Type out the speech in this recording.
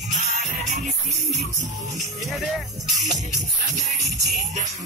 ఏది?